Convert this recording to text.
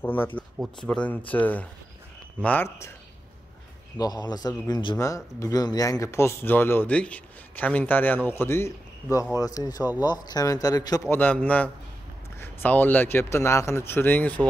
Hurmatli 31 mart, Xudo xohlasa bugun juma, bugun yangi post joylovdik, kommentariyani o'qidik. Xudo xohlasa inshaalloh kommentariya ko'p odamdan savollar kelibdi, narxini tushiring.